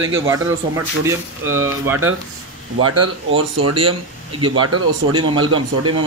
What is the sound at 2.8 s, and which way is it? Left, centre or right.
Speech, right.